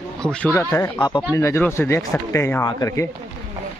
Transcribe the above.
खूबसूरत है, आप अपनी नज़रों से देख सकते हैं यहाँ आकर के।